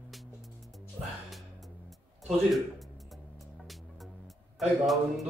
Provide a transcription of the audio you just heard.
閉じる。はい、バウンド。